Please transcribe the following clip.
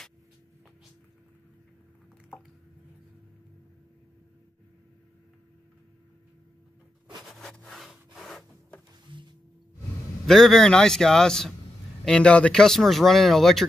Very, very nice, guys. And the customer's running an electric